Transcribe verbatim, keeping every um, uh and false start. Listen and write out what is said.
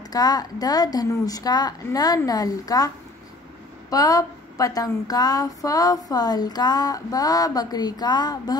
का, ध धनुष का, न नल का, प पतंग का, फ फल का, ब बकरी का, भ।